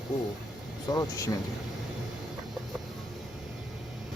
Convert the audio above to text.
썰어 주시면 돼요.